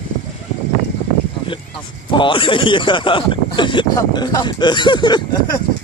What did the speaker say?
พอเลย